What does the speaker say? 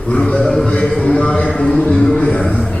ഒരു തലമുറയെ ഒന്നാകെ കൊന്നു തിന്നുകയാണ്.